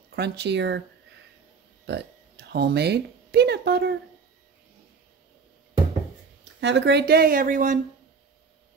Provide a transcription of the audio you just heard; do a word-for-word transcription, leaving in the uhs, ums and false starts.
Crunchier, but homemade peanut butter. Have a great day, everyone.